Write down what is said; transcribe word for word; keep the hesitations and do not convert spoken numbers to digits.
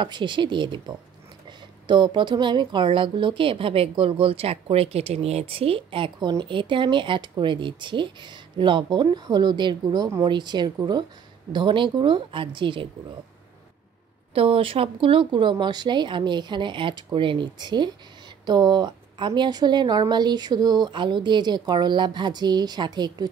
শেষে দিয়ে দিব। তো প্রথমে আমি করলাগুলোকে এভাবে গোল গোল চাক করে কেটে নিয়েছি। এখন এতে আমি অ্যাড করে দিচ্ছি লবণ, হলুদের গুঁড়ো, মরিচের গুঁড়ো, ধনে গুঁড়ো আর জিরে গুঁড়ো। তো সবগুলো গুঁড়ো মশলাই আমি এখানে অ্যাড করে নিচ্ছি। তো আমি আসলে নর্মালি শুধু আলু দিয়ে যে করলা ভাজি, সাথে একটু